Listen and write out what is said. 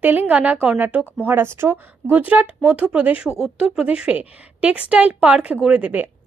তেলেঙ্গানা, কর্ণাটক, মহারাষ্ট্র, গুজরাট, মধ্যপ্রদেশ ও উত্তরপ্রদেশে textile park গড়ে দেবে।